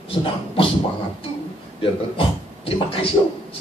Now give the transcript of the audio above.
Senang, semangat tuh. Dia datang, oh, terima kasih Om.